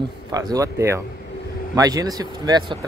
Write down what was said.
Fazer o aterro. Imagina se tivesse